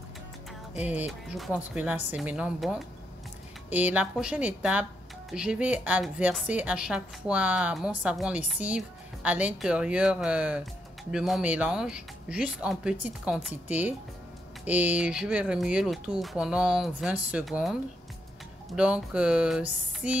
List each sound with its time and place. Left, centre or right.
0.8 s a woman's voice: centre